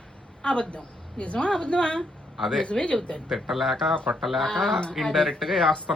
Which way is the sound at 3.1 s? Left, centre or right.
Left.